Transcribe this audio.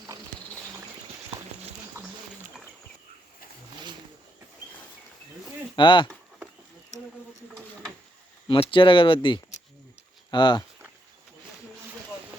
हा, मच्छर अगरबत्ती. हा.